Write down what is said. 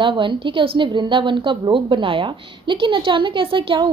ठीक है, उसने वृंदावन का व्लॉग बनाया, लेकिन अचानक ऐसा क्या